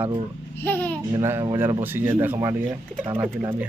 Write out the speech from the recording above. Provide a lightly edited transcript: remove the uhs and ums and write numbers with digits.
ଆରୁ ମୀନା ବଜାର ବସିଛେ, ଦେଖମା ଟିକେ, ଖାନା ପିନା ବି।